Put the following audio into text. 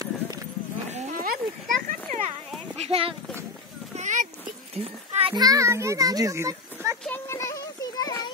धीरे धीरे धीरे। बचेंगे नहीं, सीधे।